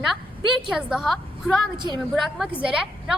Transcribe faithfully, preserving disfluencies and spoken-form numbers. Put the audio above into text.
Bir kez daha Kur'an-ı Kerim'i bırakmak üzere.